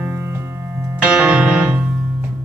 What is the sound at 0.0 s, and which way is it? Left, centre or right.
Music, right.